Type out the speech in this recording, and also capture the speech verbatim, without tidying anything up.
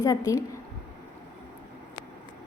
जातील.